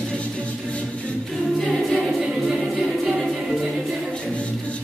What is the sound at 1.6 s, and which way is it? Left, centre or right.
Choir, centre.